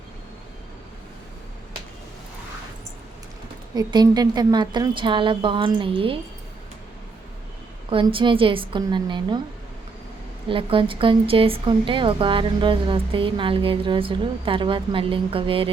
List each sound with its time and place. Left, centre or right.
3.8 s a woman's voice: centre
7.9 s a woman's voice: right
10.5 s a woman's voice: right